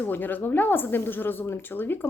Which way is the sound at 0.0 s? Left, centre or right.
Left.